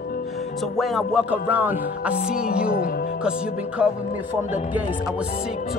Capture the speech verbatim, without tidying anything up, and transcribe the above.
So when I walk around, I see you, 'cause you've been covering me from the days I was sick too.